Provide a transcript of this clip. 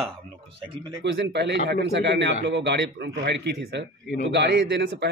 हम लोग को साइकिल मिलेगा। कुछ दिन पहले ही झारखंड सरकार ने आप लोगों को गाड़ी प्रोवाइड की थी सर, तो गाड़ी देने से पहले।